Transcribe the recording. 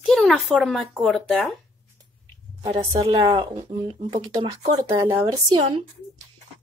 Tiene una forma corta, para hacerla un poquito más corta la versión.